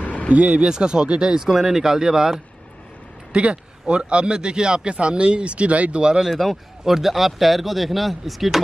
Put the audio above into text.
ये ABS का socket है, इसको मैंने निकाल दिया बाहर, ठीक है। और अब मैं देखिए आपके सामने ही इसकी राइड दोबारा लेता हूँ और आप टायर को देखना, इसकी।